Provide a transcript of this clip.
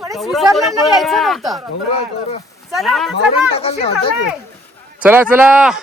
स्वित्झर्लंडला यायचं नव्हतं. चला आता, चला, उशीर झालाय. चला चला.